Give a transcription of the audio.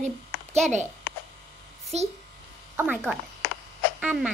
Get it. See? Oh my god. Oh my.